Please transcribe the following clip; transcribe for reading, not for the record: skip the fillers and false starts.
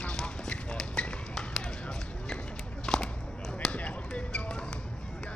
Okay, fellas.